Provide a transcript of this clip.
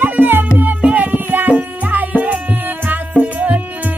में मेरी याद आएगी आंसुओं।